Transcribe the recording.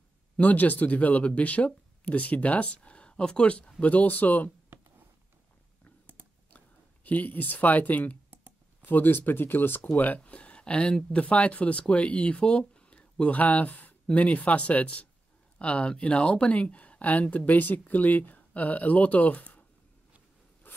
Not just to develop a bishop, this he does, of course, but also he is fighting for this particular square. And the fight for the square e4 will have many facets in our opening, and basically a lot of